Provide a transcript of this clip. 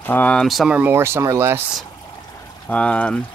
Some are more, some are less.